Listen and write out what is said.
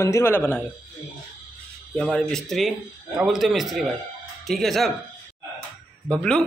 मंदिर वाला बनाए। ये हमारे मिस्त्री, क्या बोलते हो मिस्त्री भाई, ठीक है सब? बबलू।